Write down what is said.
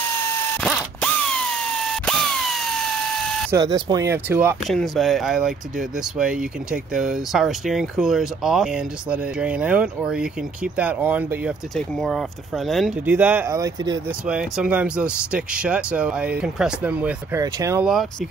So at this point you have two options, but I like to do it this way. You can take those power steering coolers off and just let it drain out, or you can keep that on, but you have to take more off the front end. To do that, I like to do it this way. Sometimes those stick shut, so I compress them with a pair of channel locks. You